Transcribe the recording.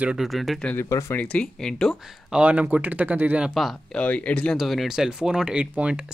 02 20 10 power 23 into ನಮ್ಗೆ ಕೊಟ್ಟಿರ್ತಕ್ಕಂಥ ಇದೇನಪ್ಪ, edge length of unit cell 408.